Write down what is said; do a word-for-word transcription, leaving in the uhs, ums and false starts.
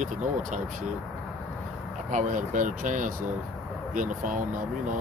Get to know her type shit, I probably had a better chance of getting a phone number, you know.